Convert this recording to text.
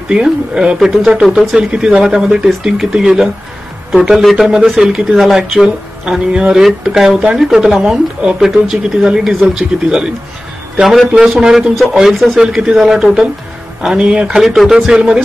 ती पेट्रोलचा total sale किती झाला, त्यामध्ये टेस्टिंग किती गेलं, टोटल लिटरमध्ये सेल किती झाला ॲक्च्युअल आणि रेट काय होता आणि टोटल अमाऊंट पेट्रोलची किती झाली, डिझेलची किती झाली. त्यामध्ये प्लस होणारे तुमचं ऑइलचा सेल किती झाला टोटल आणि खाली टोटल सेलमध्ये.